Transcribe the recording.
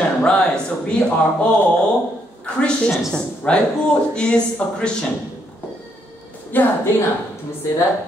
Right. So we are all Christians, right? Who is a Christian? Yeah, Dana, can you say that?